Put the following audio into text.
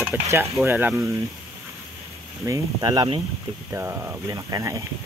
Pecah buah dalam ni, talam ni, tu kita boleh makan lah.